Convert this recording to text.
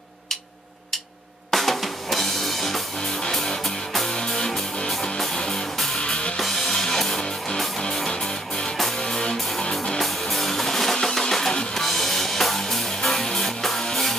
(no speech)